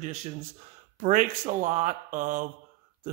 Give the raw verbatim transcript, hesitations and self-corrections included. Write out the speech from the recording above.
Traditions breaks a lot of the